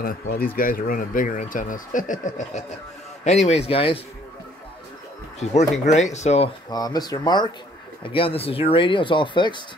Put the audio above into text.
Well, these guys are running bigger antennas. Anyways, guys, she's working great. So, Mr. Mark, again, this is your radio. It's all fixed.